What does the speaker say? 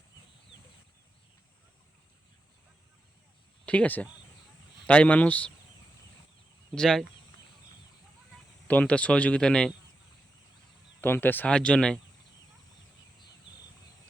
ঠিক আছে? তাই মানুষ যায়, তন্ত্রের সহযোগিতা নেয়, তন্ত্রের সাহায্য নেয়।